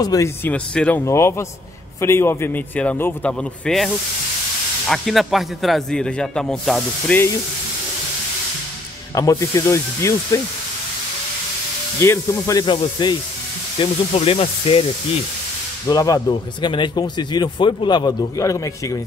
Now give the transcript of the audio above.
As bandas de cima serão novas. Freio obviamente será novo, estava no ferro. Aqui na parte traseira já está montado o freio. Amortecedores Bilstein. Guerreiros, como eu falei para vocês, temos um problema sério aqui do lavador. Essa caminhonete, como vocês viram, foi pro lavador. E olha como é que chega.